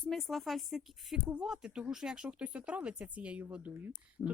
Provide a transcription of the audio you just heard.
Смисла фальсифікувати, тому що якщо хтось отравиться цією водою, то